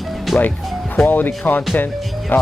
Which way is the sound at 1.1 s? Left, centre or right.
Left.